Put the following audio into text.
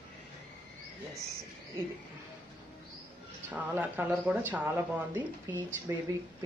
Yes, ఇది చాలా colour కూడా చాలా బాగుంది, పీచ్ బేబీ.